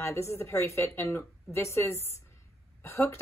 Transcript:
This is the Perifit, and this is hooked